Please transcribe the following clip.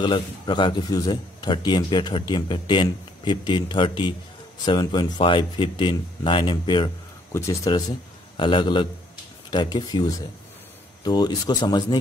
अलग प्रकार के फ्यूज़ है, 30 ampere, 30 ampere, 10, 15, 30, 7.5, 15, 9 ampere, कुछ इस तरह से अलग अलग टाइप के फ्यूज़ है। तो इसको समझने